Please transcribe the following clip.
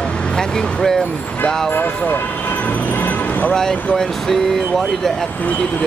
Hanging frame down also. Alright, go and see what is the activity today.